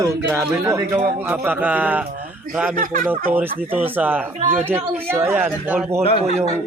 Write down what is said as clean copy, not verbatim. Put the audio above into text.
Grabe po. Napaka rami po ng tourist dito sa View Deck. So ayan, buhol-buhol po yung